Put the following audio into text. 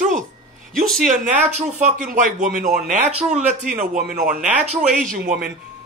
Truth. You see a natural fucking white woman or a natural Latina woman or a natural Asian woman.